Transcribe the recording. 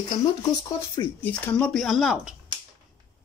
Cannot go scot-free. It cannot be allowed.